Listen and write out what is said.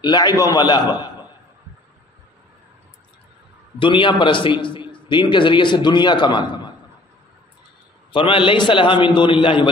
लइबन व लहवा, दुनिया परस्ती, दीन के ज़रिए से दुनिया कमाना। फरमाया लैसा लहा मिन दूनिल्लाहि।